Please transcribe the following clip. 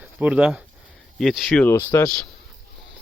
Burada yetişiyor dostlar.